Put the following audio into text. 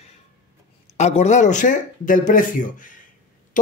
Acordaros, del precio.